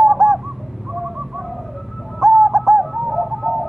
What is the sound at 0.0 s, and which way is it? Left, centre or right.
Bird, centre.